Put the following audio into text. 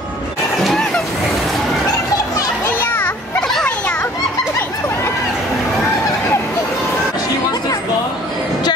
She wants this ball.